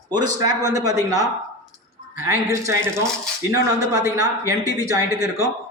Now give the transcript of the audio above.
ஒரு ஸ்ட்ராப் வந்து பார்த்தீங்கன்னா ஆங்கிள் ஜாயிண்ட்டுக்கும், இன்னொன்று வந்து பார்த்தீங்கன்னா எம்டிபி ஜாயிண்ட்டுக்கு இருக்கும்.